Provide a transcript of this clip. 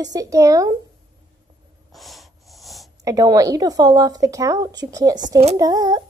Sit down. I don't want you to fall off the couch. You can't stand up.